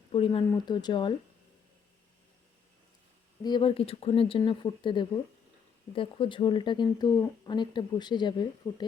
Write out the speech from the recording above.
পরিমাণ মতো জল। দিয়ে আবার কিছুক্ষণের জন্য ফুটতে দেব। দেখো ঝোলটা কিন্তু অনেকটা বসে যাবে ফুটে।